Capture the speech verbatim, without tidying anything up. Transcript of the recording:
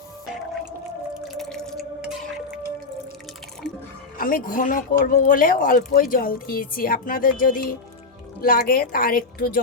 আমি ঘন করব বলে অল্পই জল দিয়েছি, আপনাদের যদি লাগে তার একটু জল।